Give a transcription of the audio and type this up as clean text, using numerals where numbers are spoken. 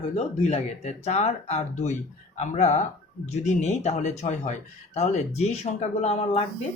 হইলো 2 লাগে। তো 4 আর 2 আমরা যদি নেই তাহলে 6 হয়। তাহলে যেই সংখ্যাগুলো আমার লাগবে।